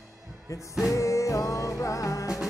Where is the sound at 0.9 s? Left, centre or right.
Left.